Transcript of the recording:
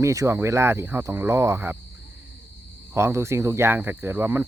มีช่วงเวลาที่เฮาต้องรอครับ ของทุกสิ่งทุกอย่างถ้าเกิดว่ามัน